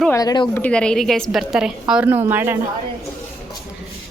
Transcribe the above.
ಒಳಗಡೆ ಹೋಗ್ಬಿಟ್ಟಿದ್ದಾರೆ. ಇರಿ ಗೈಸ್, ಬರ್ತಾರೆ, ಅವ್ರನ್ನೂ ಮಾಡೋಣ.